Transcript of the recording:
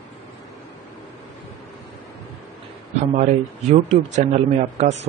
हमारे YouTube channel में आपका।